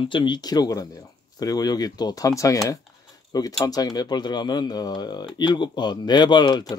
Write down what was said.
3.2kg이에요. 그리고 여기 또 탄창에 몇 발 들어가면 4발.